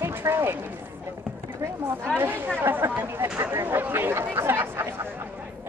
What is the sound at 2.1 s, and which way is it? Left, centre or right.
Speech, centre.